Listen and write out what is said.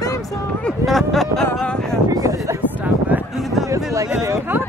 Same song. Stop that. Like